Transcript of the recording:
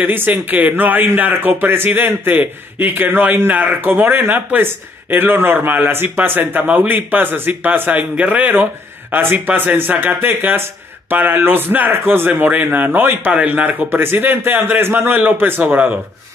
Dicen que no hay narcopresidente y que no hay narcomorena, pues es lo normal. Así pasa en Tamaulipas, así pasa en Guerrero, así pasa en Zacatecas, para los narcos de Morena, ¿no? Y para el narcopresidente Andrés Manuel López Obrador.